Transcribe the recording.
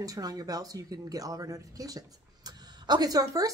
And turn on your bell so you can get all of our notifications. Okay, so our first